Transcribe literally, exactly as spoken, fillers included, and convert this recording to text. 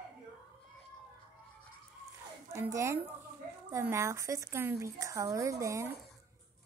And then the mouth is gonna be colored in.